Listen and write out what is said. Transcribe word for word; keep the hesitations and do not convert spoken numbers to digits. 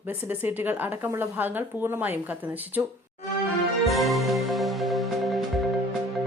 ബസിന്റെ സീറ്റുകൾ അടക്കമുള്ള ഭാഗങ്ങൾ പൂർണ്ണമായും കത്തിനശിച്ചു.